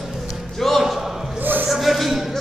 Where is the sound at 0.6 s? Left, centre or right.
Centre.